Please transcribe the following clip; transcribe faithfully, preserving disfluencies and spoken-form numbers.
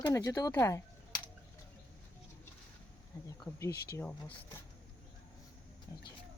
কেন জুতো কোথায়? দেখো বৃষ্টির অবস্থা। এই যে।